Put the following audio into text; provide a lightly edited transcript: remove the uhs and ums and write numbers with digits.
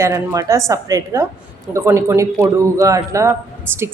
అనమాట సపరేట్గా. ఇంకా కొన్ని కొన్ని పొడువుగా అట్లా స్టిక్స్.